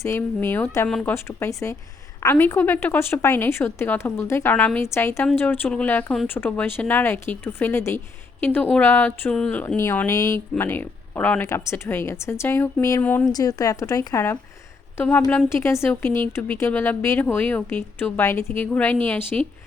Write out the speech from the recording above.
মেয়েও তেমন কষ্ট পাইছে। আমি খুব একটা কষ্ট পাই নাই সত্যি কথা বলতে, কারণ আমি চাইতাম যে ওর চুলগুলো এখন ছোটো বয়সে না রাখি, একটু ফেলে দেই, কিন্তু ওরা চুল নিয়ে অনেক মানে ওরা অনেক আপসেট হয়ে গেছে। যাই হোক, মেয়ের মন যেহেতু এতটাই খারাপ, তো ভাবলাম ঠিক আছে ওকে নিয়ে একটু বিকেলবেলা বের হই, ওকে একটু বাইরে থেকে ঘুরাই নিয়ে আসি।